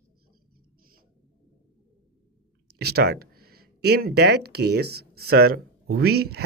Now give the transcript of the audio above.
Start. In that case, sir, we